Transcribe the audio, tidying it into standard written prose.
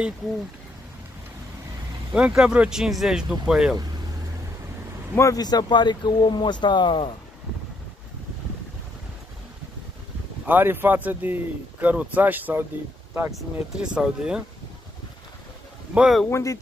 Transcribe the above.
Cu încă vreo 50 după el. Mă, vi se pare că omul ăsta are față de căruțaș sau de taximetrist sau de... Bă, unde